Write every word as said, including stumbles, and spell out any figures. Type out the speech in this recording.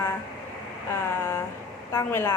ตั้งเวลา